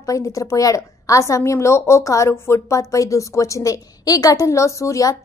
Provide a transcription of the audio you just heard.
పై నిద్రపోయాడు. ఆ సమయంలో ఓ కారు ఫుట్పాత్ పై దూసుకువచ్చింది. ఈ ఘటనలో సూర్య